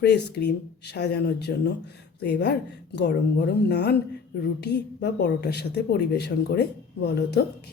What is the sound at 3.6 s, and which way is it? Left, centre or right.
A woman's voice, left.